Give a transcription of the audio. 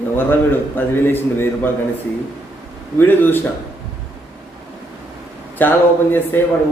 ఎవర్రా వీడు 10,000 వేసిండు 1000 రూపాయలు కనేసి వీడియో చూసిన. ఛానల్ ఓపెన్ చేస్తే వాడు.